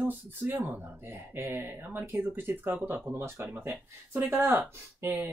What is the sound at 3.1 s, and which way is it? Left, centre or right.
Speech, right.